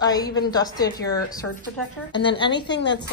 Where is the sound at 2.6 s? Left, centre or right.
Left.